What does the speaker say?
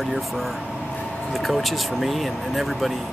Year for the coaches, for me, and everybody.